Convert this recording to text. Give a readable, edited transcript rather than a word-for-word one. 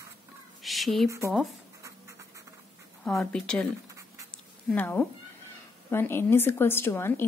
Shape of orbital. Now when n is equals to 1,